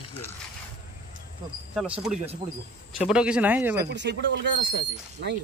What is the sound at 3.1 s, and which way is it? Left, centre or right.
Speech, centre.